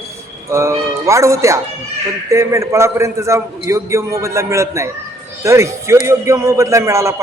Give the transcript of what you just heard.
वाढ होत्या, पण ते मेंढपाळापर्यंतचा योग्य मोबदला मिळत नाही. तर ह्यो योग्य मोबदला मिळाला.